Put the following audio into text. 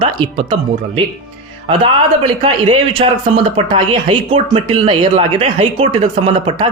2023ರಲ್ಲಿ. ಅದಾದ ಬಳಿಕ ಇದೇ ವಿಚಾರಕ್ಕೆ ಸಂಬಂಧಪಟ್ಟ ಹಾಗೆ ಹೈಕೋರ್ಟ್ ಮೆಟ್ಟಿಲನ್ನ ಏರಲಾಗಿದೆ. ಹೈಕೋರ್ಟ್ ಇದಕ್ಕೆ ಸಂಬಂಧಪಟ್ಟ